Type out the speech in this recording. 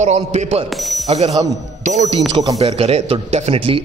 और on paper अगर हम दोनों टीम्स को कंपेयर करें तो डेफिनेटली।